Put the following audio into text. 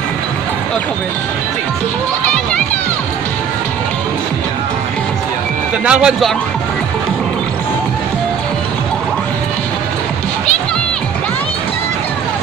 啊，靠北。等他换装。